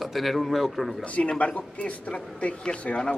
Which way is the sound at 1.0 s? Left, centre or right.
Left.